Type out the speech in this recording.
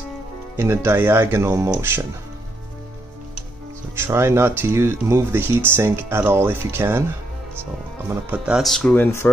in a diagonal motion. So try not to move the heatsink at all if you can. So I'm going to put that screw in first.